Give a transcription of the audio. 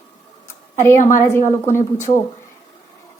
અરે, અમારા જેવા લોકોને પૂછો.